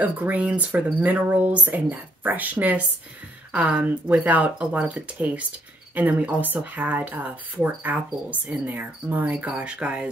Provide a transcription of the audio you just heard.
Of greens for the minerals and that freshness without a lot of the taste. And then we also had 4 apples in there. My gosh, guys.